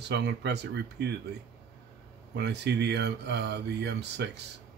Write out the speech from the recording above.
So I'm going to press it repeatedly when I see the M6.